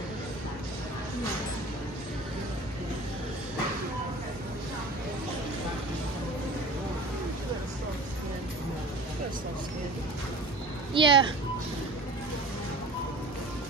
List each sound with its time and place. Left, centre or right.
10.9 s speech: centre